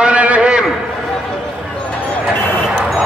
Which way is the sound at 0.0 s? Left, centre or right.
Right.